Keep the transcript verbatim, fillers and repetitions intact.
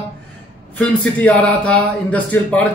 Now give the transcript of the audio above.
Film city आ रहा था, industrial park.